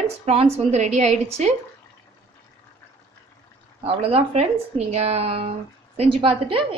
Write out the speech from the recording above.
Friends, prawns வந்து ready ஆயிடுச்சு. அவ்வளோதான் ஃப்ரெண்ட்ஸ். நீங்கள் செஞ்சு பார்த்துட்டு.